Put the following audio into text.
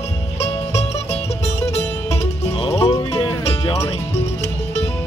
Oh yeah, Johnny.